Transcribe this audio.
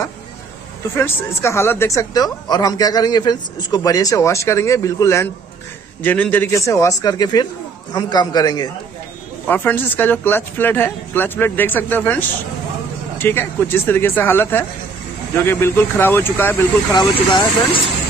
तो फ्रेंड्स इसका हालत देख सकते हो। और हम क्या करेंगे फ्रेंड्स, इसको बढ़िया से वॉश करेंगे, बिल्कुल एंड जेन्युइन तरीके से वॉश करके फिर हम काम करेंगे। और फ्रेंड्स इसका जो क्लच प्लेट है, क्लच प्लेट देख सकते हो फ्रेंड्स, ठीक है, कुछ इस तरीके से हालत है जो कि बिल्कुल खराब हो चुका है, बिल्कुल खराब हो चुका है फ्रेंड्स।